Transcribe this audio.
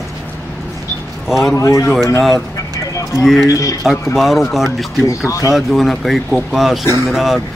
और वो जो है ना ये अखबारों का डिस्ट्रीब्यूटर था, जो ना कहीं कोका, सेंद्रा,